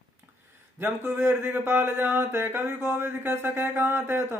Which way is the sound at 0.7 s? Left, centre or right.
Right.